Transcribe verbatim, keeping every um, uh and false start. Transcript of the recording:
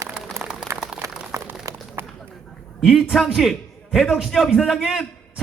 이창식 대덕신협 이사장님.